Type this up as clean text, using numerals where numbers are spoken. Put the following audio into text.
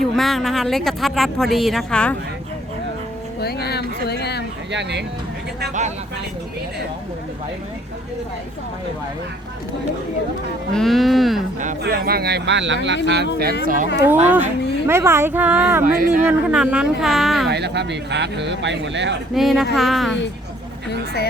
อยู่มากนะคะ เล็กกระทัดรัดพอดีนะคะ สวยงามสวยงาม ย่าหนิงบ้านราคา120,000ไหวไหมไม่ไหว อืม เฟื่องว่าไงบ้านหลังราคา120,000 โอ้ไม่ไหวค่ะ ไม่มีเงินขนาดนั้นค่ะ ไม่ไหวแล้วครับนี่ขาเขอไปหมดแล้ว นี่นะคะ 100,000